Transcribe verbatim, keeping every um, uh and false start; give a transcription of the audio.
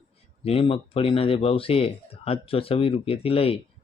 ઝીણી મગફળીના જે ભાવ છે સાતસો છવ્વીસ રૂપિયાથી લઈ.